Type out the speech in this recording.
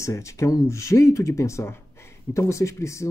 Que é um jeito de pensar. Então vocês precisam